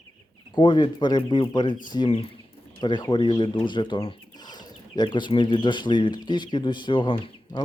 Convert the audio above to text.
Ковід перебив перед цим, перехворіли дуже, то якось ми відійшли від птички, від усього.